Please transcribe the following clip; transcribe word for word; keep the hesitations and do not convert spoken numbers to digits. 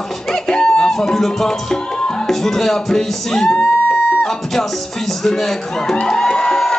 Un fabuleux peintre. Je voudrais appeler ici Apkas, fils de nègre.